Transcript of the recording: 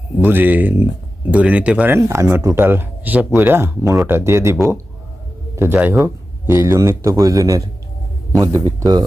বুঝে ধরে নিতে পারেন। আমিও টোটাল হিসাব কইরা মূল্যটা দিয়ে দিব। তো যাই হোক, এই নিত্য প্রয়োজনের মধ্যবিত্ত।